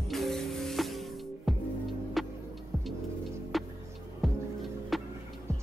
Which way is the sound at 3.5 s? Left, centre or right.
Centre.